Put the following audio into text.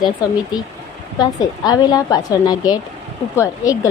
સમિતિ પાસે આવેલા પાછળના ગેટ ઉપર એક.